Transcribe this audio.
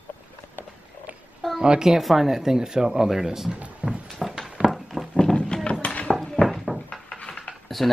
Oh, I can't find that thing that fell. Oh, there it is. So